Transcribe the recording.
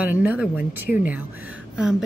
Got another one too now. But